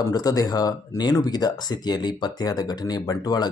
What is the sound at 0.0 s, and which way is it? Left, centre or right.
Speech, centre.